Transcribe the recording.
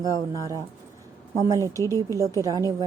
ఉన్నారా? మమ్మల్ని టీడీపీలోకి రానివ్వండి.